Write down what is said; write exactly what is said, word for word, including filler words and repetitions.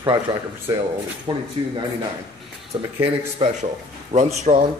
Crotch rocket for sale, only twenty-two ninety-nine. It's a mechanic special. Run strong.